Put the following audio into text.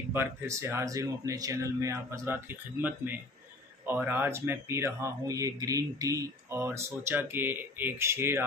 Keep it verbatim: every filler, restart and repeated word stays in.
एक बार फिर से हाजिर हूँ अपने चैनल में आप हज़रात की खिदमत में। और आज मैं पी रहा हूँ ये ग्रीन टी और सोचा कि एक शेर।